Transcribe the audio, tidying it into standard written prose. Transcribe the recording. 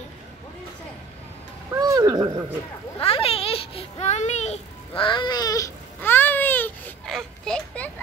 Mommy, mommy, mommy, mommy, take this.